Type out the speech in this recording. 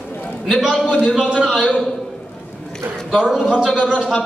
नेपालको निर्वाचन आयोग करोडौँ खर्च गरेर।